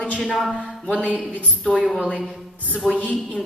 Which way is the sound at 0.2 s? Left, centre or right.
Centre.